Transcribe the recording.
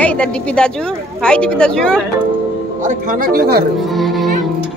इधर डीपी दाजू, हाय डीपी दाजू। अरे खाना क्यों खा रहे हो?